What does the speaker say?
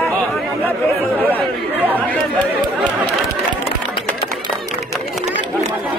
நல்லா பேசுறேன்.